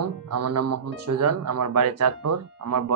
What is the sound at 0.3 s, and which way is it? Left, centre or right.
Speech, right.